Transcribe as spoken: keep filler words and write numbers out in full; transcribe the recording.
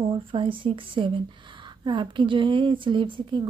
Four five six seven. और आपकी जो है स्लीव्स की।